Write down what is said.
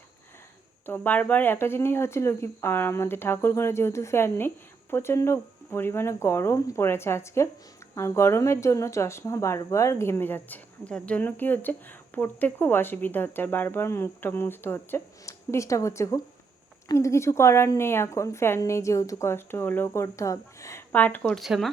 তো বারবার একটা জিনিস হচ্ছিলো কি, আর আমাদের ঠাকুর ঘরে যেহেতু ফ্যান নেই, প্রচণ্ড পরিমাণে গরম পড়েছে আজকে, আর গরমের জন্য চশমা বারবার ঘেমে যাচ্ছে, যার জন্য কী হচ্ছে পড়তে খুব অসুবিধা হচ্ছে, আর বারবার মুখটা মুছতে হচ্ছে, ডিস্টার্ব হচ্ছে খুব। কিন্তু কিছু করার নেই, এখন ফ্যান নেই যেহেতু কষ্ট হলেও করতে হবে। পাঠ করছে মা।